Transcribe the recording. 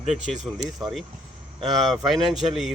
Update చేసి ఉంది, sorry. Financial.